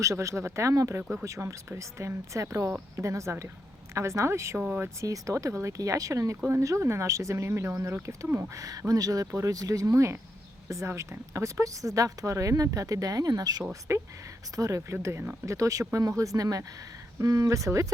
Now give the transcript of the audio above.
Дуже важлива тема, про яку я хочу вам розповісти. Це про динозаврів. А ви знали, що ці істоти, великі ящери, ніколи не жили на нашій землі мільйони років тому? Вони жили поруч з людьми завжди. Господь создав тварин на п'ятий день, а на шостий створив людину для того, щоб ми могли з ними веселитися.